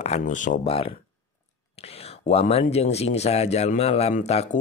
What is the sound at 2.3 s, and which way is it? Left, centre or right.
Speech, left.